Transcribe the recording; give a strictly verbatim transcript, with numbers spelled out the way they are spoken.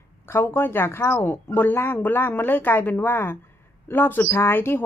เขาก็จะเข้าบนล่างบนล่างมันเลยกลายเป็นว่า รอบสุดท้ายที่